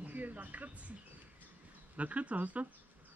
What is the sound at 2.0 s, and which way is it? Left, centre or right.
Speech, right.